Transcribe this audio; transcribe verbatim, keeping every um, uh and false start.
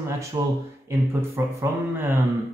Actual input from, from um,